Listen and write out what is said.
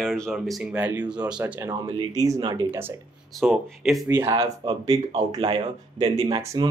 Or missing values or such anomalies in our data set. So if we have a big outlier, then the maximum